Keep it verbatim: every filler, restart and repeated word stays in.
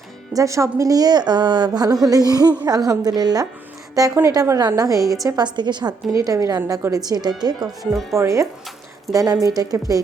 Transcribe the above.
যাক, সব মিলিয়ে ভালো হলেই আলহামদুলিল্লাহ। তো এখন এটা আমার রান্না হয়ে গেছে। পাঁচ থেকে সাত মিনিট আমি রান্না করেছি এটাকে কষানোর পরে দেন আমি এটাকে প্লেট।